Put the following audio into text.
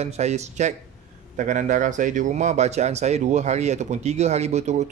Saya check tekanan darah saya di rumah, bacaan saya 2 hari ataupun 3 hari berturut-turut.